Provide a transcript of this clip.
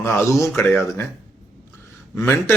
அதுவும் கிடையாதுங்க. மென்டல்.